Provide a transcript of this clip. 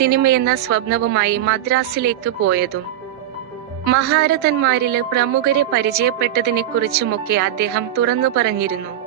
സിനിമയെന്ന സ്വപ്നവുമായി മദ്രാസിലേക്ക് പോയതും മഹാരഥന്മാരില് പ്രമുഖരെ പരിചയപ്പെട്ടതിനെക്കുറിച്ചുമൊക്കെ അദ്ദേഹം തുറന്നുപറഞ്ഞിരുന്നു.